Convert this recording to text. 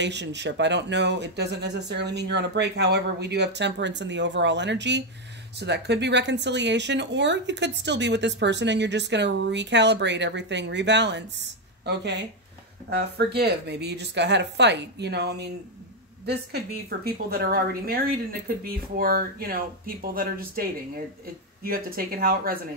Relationship. I don't know. It doesn't necessarily mean you're on a break. However, we do have Temperance in the overall energy. So that could be reconciliation, or you could still be with this person and you're just going to recalibrate everything, rebalance. Okay. Forgive. Maybe you just had a fight. You know, I mean, this could be for people that are already married, and it could be for, you know, people that are just dating. You have to take it how it resonates.